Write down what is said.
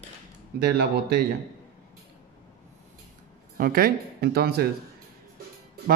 De la botella. Ok, entonces.